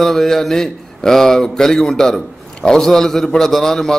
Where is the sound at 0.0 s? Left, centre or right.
Centre.